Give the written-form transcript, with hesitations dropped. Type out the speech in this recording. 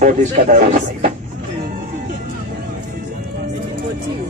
Board this Qatar Airways flight.